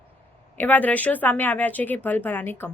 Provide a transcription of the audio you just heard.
એવા દ્રશ્યો સામે આવ્યા છે કે ભલભલાને.